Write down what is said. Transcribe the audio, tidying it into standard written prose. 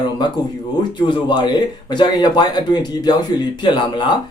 တော့မက်ကိုဖီကိုကြိုဆိုပါတယ်။မကြာခင်ရက်ပိုင်းအတွင်းဒီအပြောင်းရွှေ့လေးဖြစ်လာမလား။